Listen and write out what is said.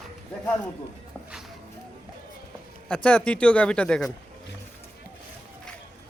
দেখার মতো। আচ্ছা, তৃতীয় গাভিটা দেখান।